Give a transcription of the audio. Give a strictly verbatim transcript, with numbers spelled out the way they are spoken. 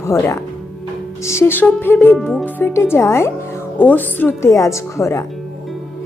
ভরা, সেসব ভেবেই বুক ফেটে যায় অশ্রুতে আজ খরা।